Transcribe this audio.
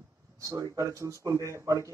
So ఇక్కడ చూసుకుంటే మనకి.